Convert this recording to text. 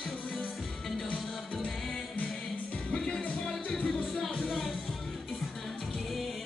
And all of the madness. We came to party big people style tonight. It's time to get.